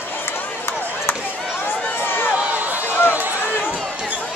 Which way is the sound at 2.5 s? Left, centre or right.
Right.